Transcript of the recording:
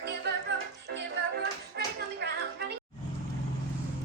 Give a roar, running on the ground, running.